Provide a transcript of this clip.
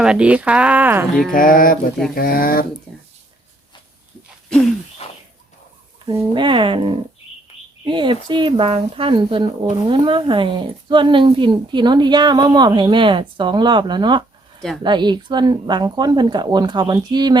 สวัสดีค่ะ สวัสดีครับสวัสดีครับ สวัสดีจ้ะ คุณแม่ มี FC บางท่านเพิ่นโอนเงินมาให้ส่วนหนึ่งที่นนทิยามามอบให้แม่สองรอบแล้วเนาะ จ้ะ แล้วอีกส่วนบางคนเพิ่นก็โอนเข้าบัญชีแม่